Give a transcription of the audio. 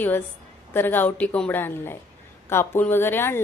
दिवस तर गावठी कोंबडा आणलाय, कापून वगैरे आणला.